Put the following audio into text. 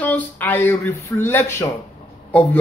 Are a reflection of your.